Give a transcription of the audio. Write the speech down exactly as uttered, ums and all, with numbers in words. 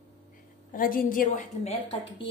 غادي ندير واحد المعلقة كبيرة.